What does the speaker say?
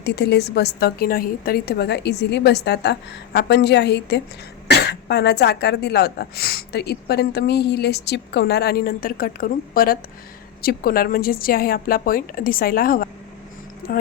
तिथे लेस बसतं की नाही. तर इथे बघा इझिली बसतं. आता आपण जे आहे इथे पानाचा आकार दिला होता, तर इथपर्यंत मी ही लेस चिपकवणार आणि नंतर कट करून परत चिपकवणार, म्हणजेच जे आहे आपला पॉईंट दिसायला हवा.